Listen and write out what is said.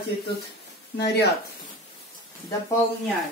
Этот наряд дополнять.